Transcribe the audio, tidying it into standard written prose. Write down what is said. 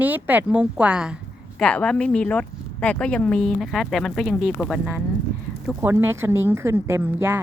นี้8 โมงกว่า กะว่าไม่มีรถ แต่ก็ยังมีนะคะ แต่มันก็ยังดีกว่าวันนั้น ทุกคนแม่คะนิ้งขึ้นเต็มหญ้า